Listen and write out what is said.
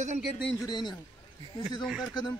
Doesn't get the injury anyhow. This is Omkar Kadam.